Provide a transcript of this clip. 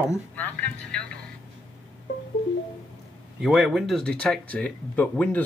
Welcome to Noble. Your Windows detect it, but Windows